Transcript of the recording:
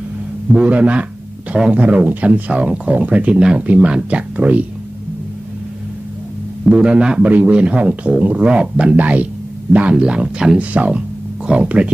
บูรณะท้องพระโรงชั้นสองของพระที่นั่งพิมานจักรี บูรณะบริเวณห้องโถงรอบบันไดด้านหลังชั้นสองของพระที่